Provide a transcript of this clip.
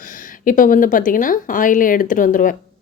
இப்போ வந்து பார்த்திங்கன்னா ஆயிலை எடுத்துகிட்டு வந்துடுவேன்.